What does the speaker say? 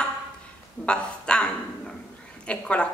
Bastan, eccola.